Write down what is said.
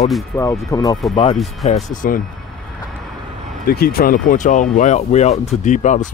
All these clouds are coming off our bodies past the sun. They keep trying to point y'all way out, way out into deep outer